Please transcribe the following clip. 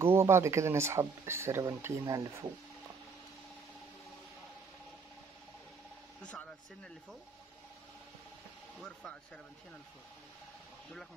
جوه. بعد كده نسحب السربنتينة اللي فوق، دوس على السنة اللي فوق وارفع السربنتينة اللي فوق. يقول لك.